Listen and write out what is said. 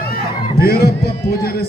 Beerappa Poojary.